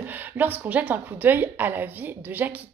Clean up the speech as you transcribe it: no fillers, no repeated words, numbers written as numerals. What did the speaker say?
Lorsqu'on jette un coup d'œil à la vie de Jackie.